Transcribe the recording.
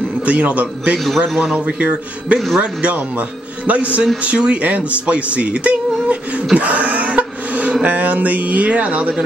You know, the big red one over here. Big red gum. Nice and chewy and spicy. Ding! And yeah, now they're gonna